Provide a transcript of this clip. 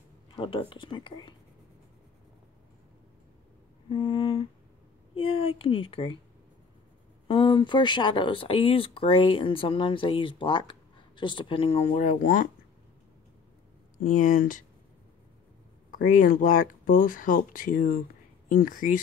How dark is my gray? Yeah, I can use gray. For shadows, I use gray and sometimes I use black, just depending on what I want. And gray and black both help to increase